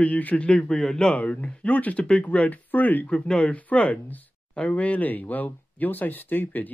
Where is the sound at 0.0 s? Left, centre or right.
Left; by 1.1 s centre.